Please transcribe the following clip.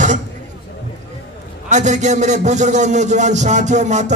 आदर के मेरे बुजुर्ग और नौजवान साथियों, माता।